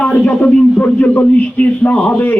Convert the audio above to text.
যতদিন পর্যন্ত নিশ্চিত না হবে।